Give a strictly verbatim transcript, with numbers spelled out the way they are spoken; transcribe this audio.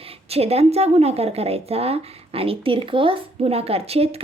छेदांचा गुणाकार करायचा आणि तिरकस गुणाकार छेद.